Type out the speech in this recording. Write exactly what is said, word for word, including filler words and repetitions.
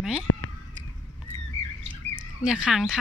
ไหม เนี่ยข้างทาง